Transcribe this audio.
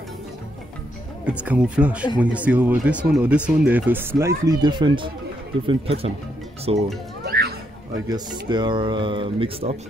It's camouflage. When you see over this one or this one, they have a slightly different pattern. So I guess they are mixed up.